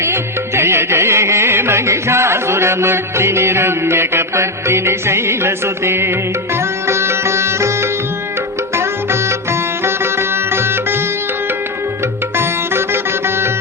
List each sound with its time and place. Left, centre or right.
0.0 s music: right
6.8 s sitar: right
9.5 s sitar: right
12.4 s sitar: right